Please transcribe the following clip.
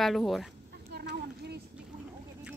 Luhur.